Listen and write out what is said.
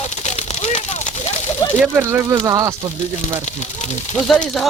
Я пережив загасло, блядь, і вмер. Ну зараз.